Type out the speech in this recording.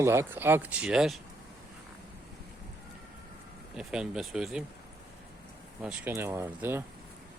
Dalak, akciğer. Efendim ben söyleyeyim. Başka ne vardı?